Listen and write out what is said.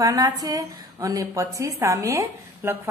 છે અને પછી સામે લખવા.